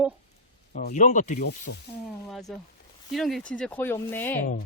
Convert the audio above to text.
이런 것들이 없어. 맞아. 이런 게 진짜 거의 없네.